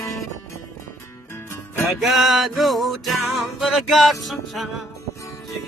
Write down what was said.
I got no time, but I got some time.